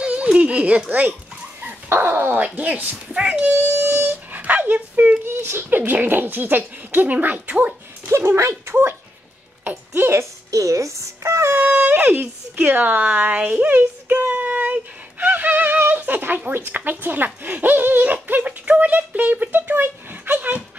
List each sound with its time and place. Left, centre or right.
0.0 s speech: centre
1.7 s dog: right
2.3 s speech: right
3.5 s dog: right
5.2 s speech: right
8.4 s speech: right
9.7 s a woman's voice: right
10.5 s speech: right
11.5 s speech: right
19.7 s a sound: right